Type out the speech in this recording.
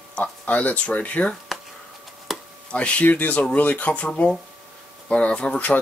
Eyelets right here. I hear these are really comfortable, but I've never tried